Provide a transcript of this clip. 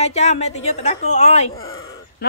ចាម៉ែទៅយកទឹកដោះគោអោយ។